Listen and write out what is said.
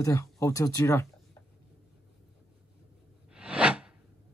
Tiếp theo, Hotel Jiran.